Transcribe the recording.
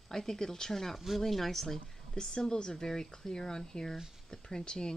I think it'll turn out really nicely. The symbols are very clear on here, the printing.